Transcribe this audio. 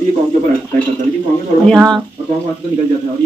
ये कॉन्ग के ऊपर अटैक करता है, लेकिन कॉन्ग में थोड़ा यहाँ और कॉन्ग वहां से तो निकल जाता है। और।